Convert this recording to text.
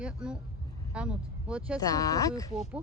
Ну, а ну, вот сейчас чувствую попу.